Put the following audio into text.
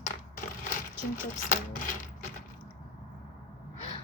Çünkü çok seviyorum.